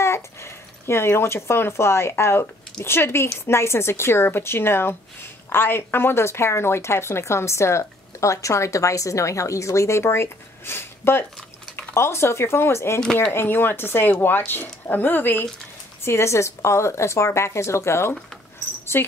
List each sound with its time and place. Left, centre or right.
0.0 s speech: left
16.0 s speech: left